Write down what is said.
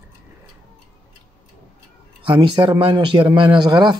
A mis hermanos y hermanas, gracias.